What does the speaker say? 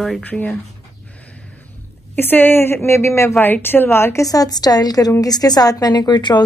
Embroidery है। इसे may be मैं वाइट शलवार के साथ स्टाइल करूँगी। इसके साथ मैंने कोई ट्राउज़र।